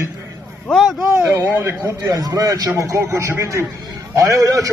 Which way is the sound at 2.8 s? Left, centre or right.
Right.